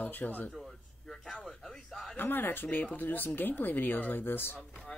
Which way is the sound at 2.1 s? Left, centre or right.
Left.